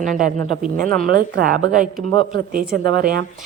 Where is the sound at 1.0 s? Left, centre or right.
Right.